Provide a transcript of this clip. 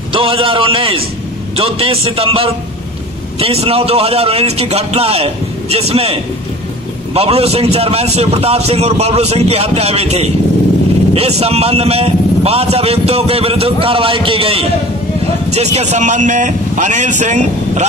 2019 जो 30 सितंबर 30/9/2019 की घटना है, जिसमें बबलू सिंह चेयरमैन शिव प्रताप सिंह और बबलू सिंह की हत्या हुई थी। इस संबंध में 5 अभियुक्तों के विरुद्ध कार्रवाई की गई, जिसके संबंध में अनिल सिंह,